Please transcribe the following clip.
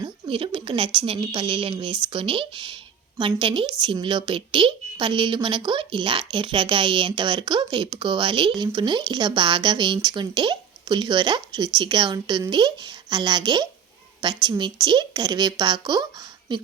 మీరు మీకు నచ్చినన్ని పల్లీలను వేసుకొని మంటని సిమ్లో పెట్టి పల్లీలు మనకు ఇలా ఎర్రగా అయ్యేంత వరకు వేపుకోవాలి. తాలింపును ఇలా బాగా వేయించుకుంటే పులిహోర రుచిగా ఉంటుంది. అలాగే పచ్చిమిర్చి, కరివేపాకు.